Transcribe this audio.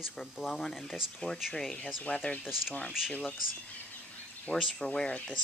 Were blowing, and this poor tree has weathered the storm. She looks worse for wear at this.